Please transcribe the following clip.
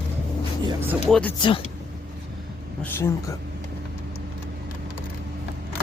Як заводиться машинка.